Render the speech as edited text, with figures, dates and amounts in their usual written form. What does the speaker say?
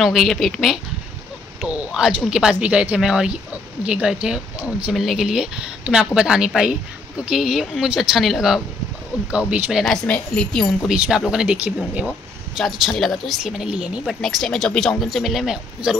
हो गई है पेट में। तो आज उनके पास भी गए थे मैं और ये गए थे उनसे मिलने के लिए, तो मैं आपको बता नहीं पाई क्योंकि ये मुझे अच्छा नहीं लगा उनका बीच में लेना। ऐसे मैं लेती हूँ उनको बीच में, आप लोगों ने देखे भी होंगे वो, मुझे आज अच्छा नहीं लगा तो इसलिए मैंने लिए नहीं। But next time मैं जब भी जाऊँगी उनसे मिलने मैं ज़रूर।